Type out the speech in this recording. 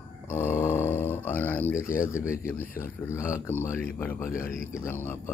Anak MDT TPQ Rasulullah kembali pada pagi hari ini kita mengapa.